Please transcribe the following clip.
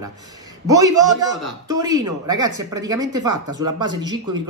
Voivoda Torino, ragazzi, è praticamente fatta sulla base di 5,5.